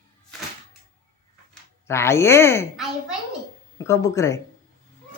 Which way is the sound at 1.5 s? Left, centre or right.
Centre.